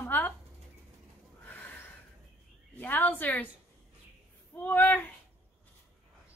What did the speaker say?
Up. Yowzers. 4.